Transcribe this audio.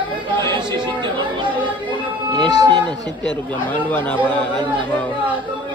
80 ને 70 રૂપિયા માંડવાના ભાવ આજના ભાવ.